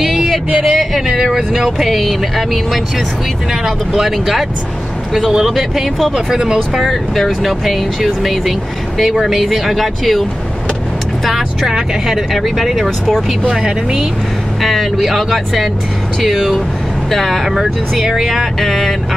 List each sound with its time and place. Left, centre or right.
0.0 s a sound: centre
1.5 s speech: centre
6.1 s speech: centre
6.7 s speech: centre
11.2 s speech: centre
12.4 s speech: centre
14.6 s speech: centre